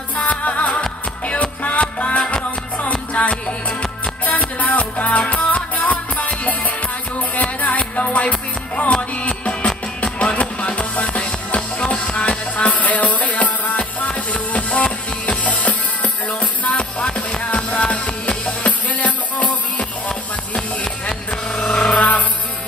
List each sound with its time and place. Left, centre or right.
0.1 s music: left
7.6 s music: left
21.1 s a sound: centre; by 22.2 s left